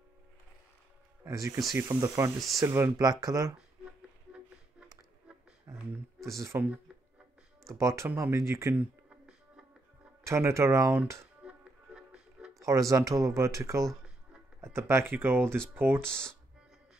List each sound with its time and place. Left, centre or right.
1.2 s speech: right
3.0 s speech: right
5.7 s a sound: right
7.7 s speech: right
10.2 s speech: right
11.4 s music: centre
12.5 s speech: right